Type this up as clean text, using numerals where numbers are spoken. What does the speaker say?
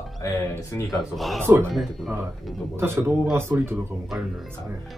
スニーカーズとかでそうですね。というところで。確かドーバーストリートとかも買えるんじゃないですかね。